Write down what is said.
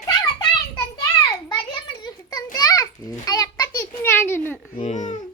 అంటే బర్రె చూస్తుంటే ఆ అక్క తిట్టినాడు.